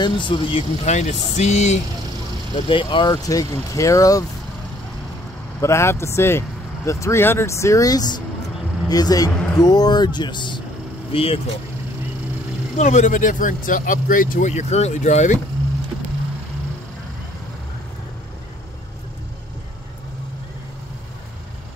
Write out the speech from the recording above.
So that you can kind of see that they are taken care of. But I have to say, the 300 series is a gorgeous vehicle. A little bit of a different upgrade to what you're currently driving.